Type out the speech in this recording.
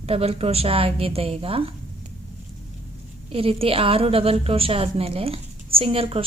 Double crochet ಆಗಿದೆ. ಈಗ ಈ ರೀತಿ 6 ಡಬಲ್ ಕ್ರೋಶ ಆದಮೇಲೆ ಸಿಂಗಲ್ ಕ್ರೋಶ.